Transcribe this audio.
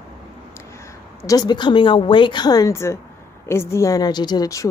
Just becoming awakened is the energy to the truth.